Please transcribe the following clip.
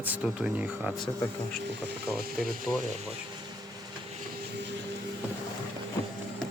Тут у них, а це така штука, така от територія, бачите.